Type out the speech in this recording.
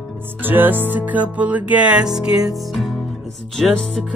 It's just a couple of gaskets. It's just a